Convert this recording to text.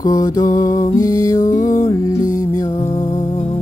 고동이 울리며.